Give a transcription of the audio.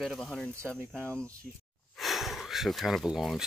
Bit of 170 pounds. So kind of a long